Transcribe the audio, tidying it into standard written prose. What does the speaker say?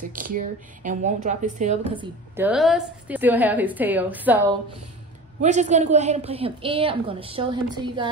Secure and won't drop his tail, because he does still have his tail. So we're just gonna go ahead and put him in. I'm gonna show him to you guys.